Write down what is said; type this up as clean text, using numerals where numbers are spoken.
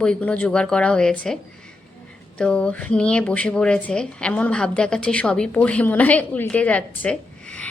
বইগুলো জোগাড় করা হয়েছে, তো নিয়ে বসে পড়েছে। এমন ভাব দেখাচ্ছে সবই পড়ে মনে হয় উল্টে যাচ্ছে।